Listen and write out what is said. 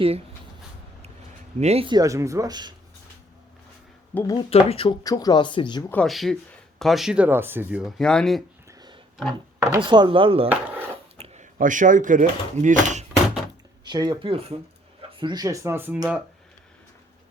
Neye ihtiyacımız var? Bu tabii çok çok rahatsız edici. Bu karşıyı da rahatsız ediyor. Yani bu farlarla aşağı yukarı bir şey yapıyorsun. Sürüş esnasında.